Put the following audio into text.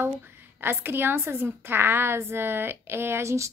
As crianças em casa, a gente